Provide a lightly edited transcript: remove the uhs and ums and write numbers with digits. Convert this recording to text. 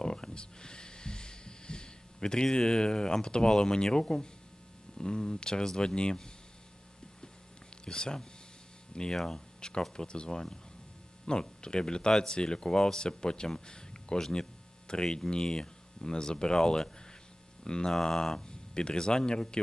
Організм. Ампутували мені руку через 2 дні. І все. Я чекав протезування. Ну, реабілітації, лікувався, потім кожні 3 дні мене забирали на підрізання руки.